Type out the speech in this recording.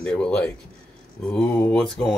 They were like, ooh, what's going